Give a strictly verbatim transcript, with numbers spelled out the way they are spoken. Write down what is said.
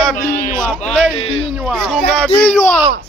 Dinywa, plain dinywa. Siku ngapi? Dinywa.